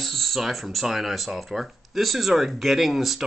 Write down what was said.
This is Cy from Cyaneye Software. This is our Getting